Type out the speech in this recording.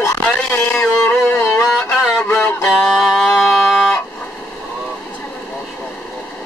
خير وأبقى.